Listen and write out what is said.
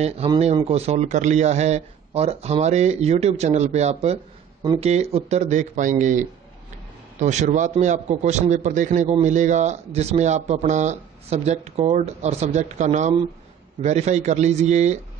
हमने उनको सॉल्व कर लिया है और हमारे YouTube channel पे आप उनके उत्तर देख पाएंगे। तो शुरुआत में आपको क्वेश्चन पेपर देखने को मिलेगा, जिसमें आप अपना सब्जेक्ट कोड और सब्जेक्ट का नाम वेरीफाई कर लीजिए।